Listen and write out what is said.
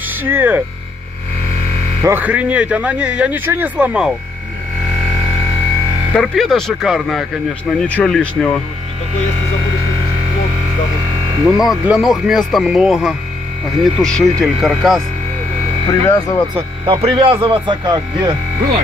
Вообще! Охренеть, она не... Я ничего не сломал? Торпеда шикарная, конечно, ничего лишнего. Только если забудешь выключить блок, пизда. Ну, но для ног места много. Огнетушитель, каркас. Привязываться. А привязываться как? Где?